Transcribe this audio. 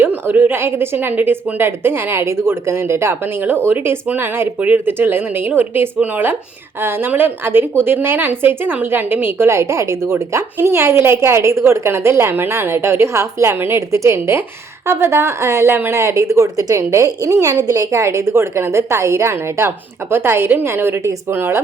ഒരു ഏകദേശം 2 ടീസ്പൂണിന്റെ അടുത്ത് ഞാൻ ആഡ് ചെയ്ത് കൊടുക്കുന്നുണ്ട് കേട്ടോ. അപ്പോൾ നിങ്ങൾ 1 ടീസ്പൂണാണ് അരിപ്പൊടി എടുത്തിട്ടുള്ളതെന്നുണ്ടെങ്കിൽ 1 ടീസ്പൂണോളം നമ്മൾ അതിന് കുതിർന്നതിനനുസരിച്ച് നമ്മൾ രണ്ടും ഈക്വലായിട്ട് ആഡ് ചെയ്ത് കൊടുക്കാം. ഇനി ഞാൻ ഇതിലേക്ക് ആഡ് ചെയ്ത് കൊടുക്കണത് ലെമൺ ആണ് കേട്ടോ. ഒരു ഹാഫ് ലെമൺ എടുത്തിട്ടുണ്ട്. അപ്പോൾ ഇതാ ലെമൺ ആഡ് ചെയ്ത് കൊടുത്തിട്ടുണ്ട്. ഇനി ഞാൻ ഇതിലേക്ക് ആഡ് ചെയ്ത് കൊടുക്കണത് തൈരാണ് കേട്ടോ. അപ്പോൾ തൈരും ഞാൻ 1 ടീസ്പൂണോളം